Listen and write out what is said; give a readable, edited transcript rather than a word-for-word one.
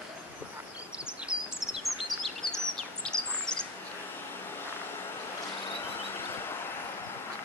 (no speech)